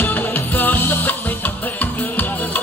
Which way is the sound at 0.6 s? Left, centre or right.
Left.